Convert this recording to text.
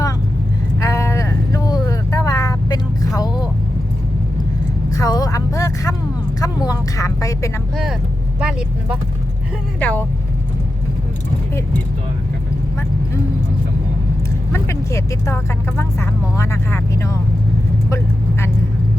อง รู้แต่ว่าเป็นเขา อำเภอคำม่วงขามไปเป็นอำเภอวาริชแม่นบ่ เดา ติดต่อกัน มัน สมอง มันเป็นเขตติดต่อกันกับวังสามหมอนะคะพี่น้อง บ่อัน